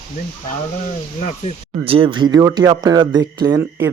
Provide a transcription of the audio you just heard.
যে ভিডিওটি আপনারা দেখলেন।